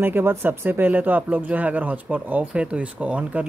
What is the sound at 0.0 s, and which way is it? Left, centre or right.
Speech, right.